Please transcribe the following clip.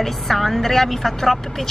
Alessandria, mi fa troppo piacere.